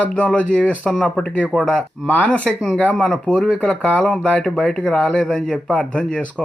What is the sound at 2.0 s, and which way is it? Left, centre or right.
Speech, centre.